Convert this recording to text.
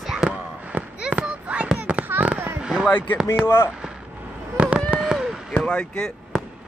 Wow. This looks like a color. You like it, Mila? You like it?